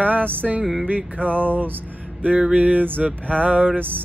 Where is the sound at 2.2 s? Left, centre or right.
Right.